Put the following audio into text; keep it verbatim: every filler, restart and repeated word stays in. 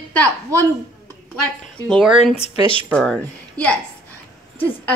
That one black dude. Laurence Fishburne. Yes. Does